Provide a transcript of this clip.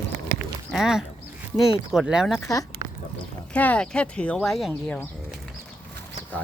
นี่กดแล้วนะคะ แค่ถือเอาไว้อย่างเดียว เออ